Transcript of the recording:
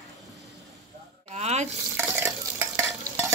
प्याज।